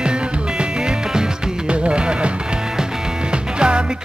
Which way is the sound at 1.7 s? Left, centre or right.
Right.